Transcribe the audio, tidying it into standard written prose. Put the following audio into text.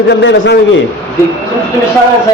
Deh, nasangki. Di, sini sana.